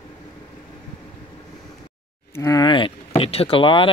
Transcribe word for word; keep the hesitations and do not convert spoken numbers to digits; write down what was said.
All right, it took a lot of